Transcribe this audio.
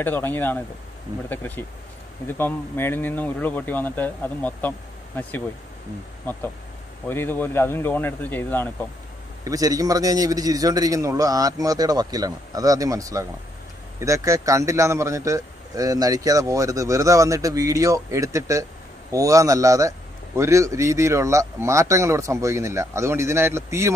തുടങ്ങിയതാണിത് ഇവിടുത്തെ കൃഷി. ഇതിപ്പം മേളിൽ നിന്നും ഉരുള് പൊട്ടി വന്നിട്ട് അത് മൊത്തം നശിച്ചുപോയി. മൊത്തം ഒരു ഇതുപോലെ അതും ലോൺ എടുത്ത് ചെയ്തതാണിപ്പം. ഇപ്പൊ ശരിക്കും പറഞ്ഞു കഴിഞ്ഞാൽ ഇവർ ചിരിച്ചോണ്ടിരിക്കുന്നുള്ളൂ, ആത്മഹത്യയുടെ വക്കീലാണ്. അത് ആദ്യം മനസ്സിലാക്കണം. ഇതൊക്കെ കണ്ടില്ല എന്ന് പറഞ്ഞിട്ട് നടിക്കാതെ പോകരുത്. വെറുതെ വന്നിട്ട് വീഡിയോ എടുത്തിട്ട് പോകാന്നല്ലാതെ ഒരു രീതിയിലുള്ള മാറ്റങ്ങൾ ഇവിടെ സംഭവിക്കുന്നില്ല. അതുകൊണ്ട് ഇതിനായിട്ടുള്ള തീരുമാനം.